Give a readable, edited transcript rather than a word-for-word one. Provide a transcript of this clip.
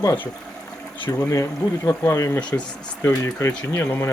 Бачу, чи вони будуть в акваріумі щось з тої ікри, чи ні, але мене.